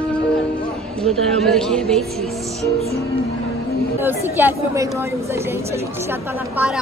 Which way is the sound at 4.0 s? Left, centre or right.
Centre.